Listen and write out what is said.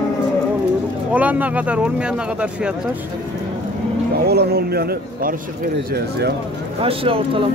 Olur. Olan ne kadar, olmayan ne kadar fiyatlar? Ya olan olmayanı karışık vereceğiz ya. Kaç lira ortalama?